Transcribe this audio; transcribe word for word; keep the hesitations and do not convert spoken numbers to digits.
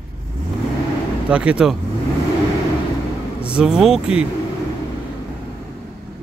Takéto zvuky.